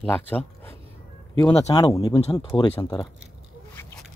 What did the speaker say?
लाग्छ। योभन्दा चाँडो हुने पनि छन्, थोरै छन् तर।